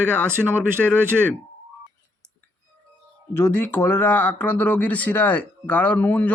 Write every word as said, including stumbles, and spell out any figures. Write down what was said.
আশি নম্বর পৃষ্ঠায় রয়েছে। যদি কলেরা আক্রান্ত রোগীর শিরায় গাঢ় নুন।